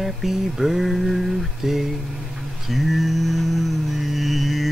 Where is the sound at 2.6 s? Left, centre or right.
Centre.